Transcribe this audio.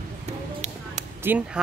Chín.